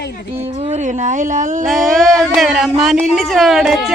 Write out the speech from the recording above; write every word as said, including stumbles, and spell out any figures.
ఈ ఊరి నాయలల్లో గౌరమ్మ నిన్ను చూడొచ్చు.